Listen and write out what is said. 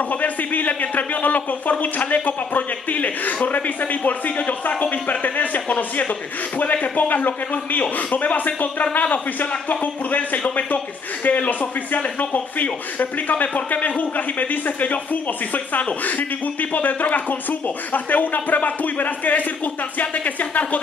Joder civiles, mientras mío no lo conformo un chaleco pa' proyectiles. No revise mis bolsillos, yo saco mis pertenencias conociéndote. Puede que pongas lo que no es mío, no me vas a encontrar nada, oficial, actúa con prudencia y no me toques, que en los oficiales no confío. Explícame por qué me juzgas y me dices que yo fumo si soy sano y ningún tipo de drogas consumo. Hazte una prueba tú y verás que es circunstancial de que seas narco.